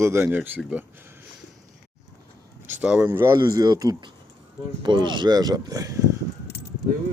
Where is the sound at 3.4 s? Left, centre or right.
Right.